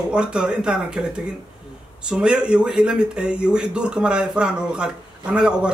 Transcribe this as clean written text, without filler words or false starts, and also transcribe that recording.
Horta hore intaanan kala tegin, Sumayo iyo wixii la mid ah iyo wixii duurka maraya faraha nooga qaad annaga ugaar.